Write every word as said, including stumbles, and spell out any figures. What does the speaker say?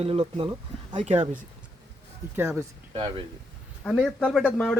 వెల్లుల్లి విత్తనాలు, అవి క్యాబేజీ, ఈ క్యాబేజీ. క్యాబేజీ. అన్నీ విత్తనాలు పెట్టేది మామిడి.